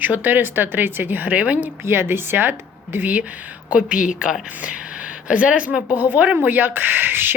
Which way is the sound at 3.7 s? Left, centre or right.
Centre.